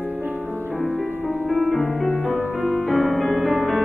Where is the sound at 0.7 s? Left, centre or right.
Centre.